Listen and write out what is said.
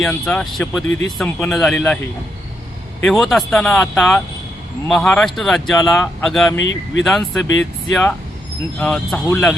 यांचा शपथविधी संपन्न झालेला आहे. हे होत असताना आता महाराष्ट्र राज्याला आगामी विधानसभेच्या चाहूल लागली.